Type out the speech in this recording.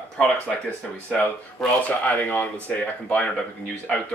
Products like this that we sell. We're also adding on, we'll say, a combiner that we can use outdoors.